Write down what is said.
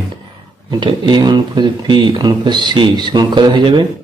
এটা এ অনুপাত বি অনুপাত সি সমান কত হয়ে যাবে?